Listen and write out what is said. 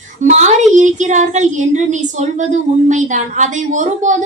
மாறி இருக்கிறார்கள் என்று நீ சொல்வது உண்மைதான். அதை ஒருபோதும்